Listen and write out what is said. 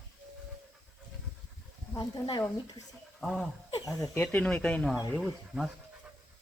વાંધો ના આવ્યો, મીઠું છે. આ તો ટેટીનું કઈ ન આવે એવું છે, મસ્ત.